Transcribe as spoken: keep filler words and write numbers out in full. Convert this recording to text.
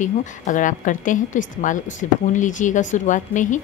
हूँ। अगर आप करते हैं तो इस्तेमाल उसे भून लीजिएगा शुरुआत में ही।